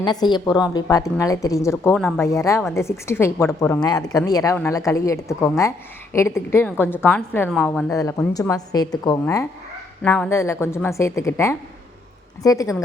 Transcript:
என்ன செய்ய போகிறோம் அப்படி பார்த்தீங்கனாலே தெரிஞ்சிருக்கும். நம்ம எறா வந்து 65 போட போகிறோங்க. அதுக்கு வந்து எறாவை நல்லா கழுவி எடுத்துக்கோங்க. எடுத்துக்கிட்டு கொஞ்சம் கார்ன்ஃப்ளவர் மாவு வந்து அதில் கொஞ்சமாக சேர்த்துக்கோங்க. நான் வந்து அதில் கொஞ்சமாக சேர்த்துக்கிட்டேன். சேர்த்துக்கிறதுக்கு.